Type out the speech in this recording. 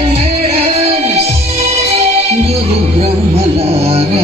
గురు బ్రహ్మలారా.